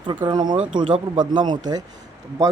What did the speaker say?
प्रकरणामुळे तुळजापूर बदनाम होत आहे.